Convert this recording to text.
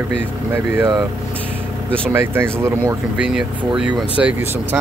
Maybe this will make things a little more convenient for you and save you some time.